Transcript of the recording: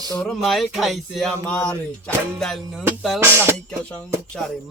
তোর মায়ে খাইছে আমার চাল ডাল নুন তেল নাইকা সংসারে।